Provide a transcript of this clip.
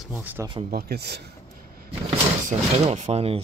Small stuff from buckets. So if I don't find any